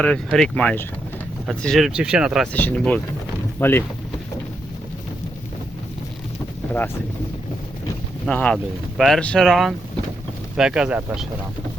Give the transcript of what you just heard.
Рік майже. А ці жеребці ще на трасі ще не були. Малі. Красень. Нагадую, першерон, ПКЗ першерон.